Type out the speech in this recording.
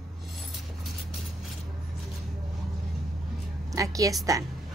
Aquí están.